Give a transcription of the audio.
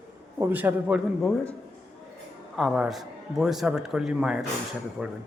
অভিশাপে পড়বেন বউয়ের, আবার বউয়ের সাপোর্ট করলে মায়ের অভিশাপে পড়বেন।